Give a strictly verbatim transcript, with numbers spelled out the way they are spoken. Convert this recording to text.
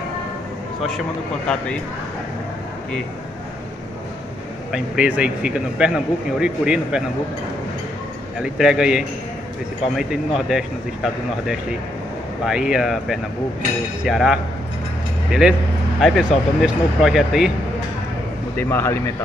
Só chama no contato aí, que a empresa aí que fica no Pernambuco, em Ouricuri, no Pernambuco, ela entrega aí, hein? Principalmente aí no Nordeste, nos estados do Nordeste aí, Bahia, Pernambuco, Ceará, beleza? Aí pessoal, estamos nesse novo projeto aí, mudei mais a alimentação.